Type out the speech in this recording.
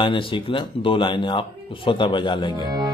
लाइनें सीख लें, दो लाइनें आप स्वतः बजा लेंगे।